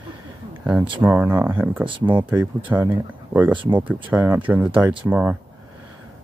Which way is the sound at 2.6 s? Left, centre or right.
Centre.